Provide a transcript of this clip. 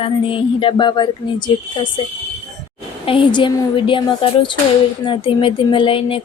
અહીં ડબ્બા વર્કની જીગ થશે. અહીં જેમ હું વિડીયોમાં કરું છું એવી રીતના ધીમે ધીમે લઈને.